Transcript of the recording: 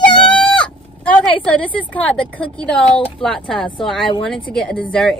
Yeah! Okay, so this is called the cookie dough flat top. So I wanted to get a dessert.